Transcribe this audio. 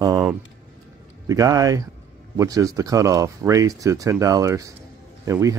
The guy, which is the cutoff, raised to $10, and we